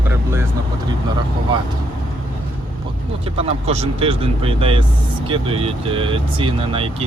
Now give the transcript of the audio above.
Приблизно потрібно рахувати. Ну, типа нам кожен тиждень, по ідеї, скидують ціни на які.